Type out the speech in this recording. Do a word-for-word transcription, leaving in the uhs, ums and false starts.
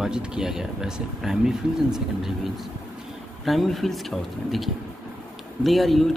विभाजित किया गया, वैसे primary fuels and secondary fuels. Primary fuels क्या होते हैं? देखिए, they are used.